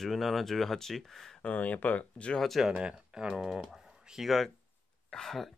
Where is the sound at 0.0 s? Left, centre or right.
Centre.